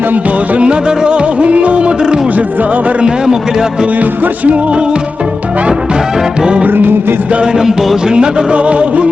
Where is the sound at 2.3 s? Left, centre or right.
Right.